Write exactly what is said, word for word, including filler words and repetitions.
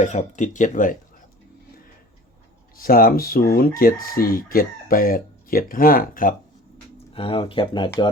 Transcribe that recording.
ครับ ติดเจ็ดไว้ สามศูนย์เจ็ดสี่เจ็ดแปดเจ็ดห้าครับ เอาแคปหน้าจอ